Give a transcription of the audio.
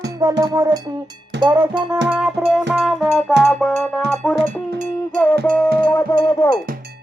मंगलमूर्ती, दर्शन मात्रे मान कामना पुरती. जय देव जय देव.